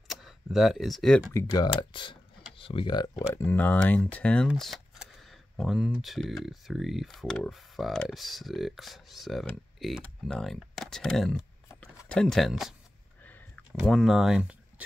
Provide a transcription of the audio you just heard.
That is it. We got what, 9 tens? 1, 2, 3, 4, 5, 6, 7, 8, 9, 10. 10 tens. 1 9,